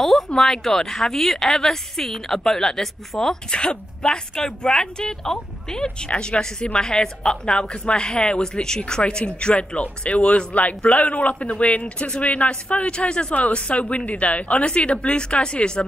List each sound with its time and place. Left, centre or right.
0.4 s a woman's voice: centre
5.9 s a woman's voice: left